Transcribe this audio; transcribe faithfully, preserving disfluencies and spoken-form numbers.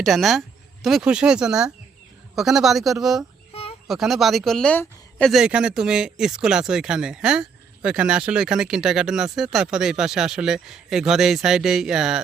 এটা না তুমি খুশি হয়েছো না? ওখানে বাড়ি করব, ওখানে বাড়ি করলে এই যে এখানে তুমি স্কুল আছে ওইখানে, হ্যাঁ ওইখানে আসলে ওইখানে কিন্ডারগার্টেন আছে। তারপরে এই পাশে আসলে এই ঘরে এই সাইডেই।